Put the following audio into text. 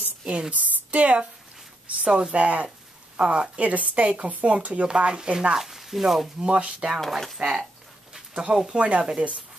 And stiff so that it'll stay conformed to your body and not, you know, mush down like that. The whole point of it is